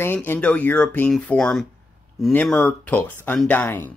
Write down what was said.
Same Indo-European form, Nimertos, undying.